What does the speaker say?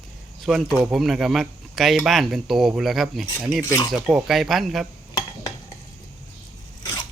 ส่วนตัวผมนะก็มักไก่บ้านเป็นโตพุ่นละครับนี่อันนี้เป็นสะโพกไก่พันธุ์ครับ